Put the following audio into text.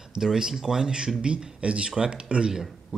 The racing line should be as described earlier.